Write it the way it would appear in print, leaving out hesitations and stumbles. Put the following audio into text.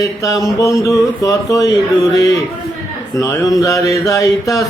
দেখতাম বন্ধু কতই দূরে, নয়ন যারে যাইতা।